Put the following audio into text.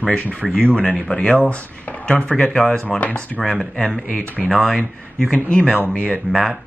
Information for you and anybody else. Don't forget, guys, I'm on Instagram @m8b9. You can email me at matt.